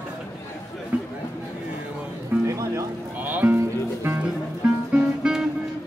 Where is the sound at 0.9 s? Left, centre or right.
Centre.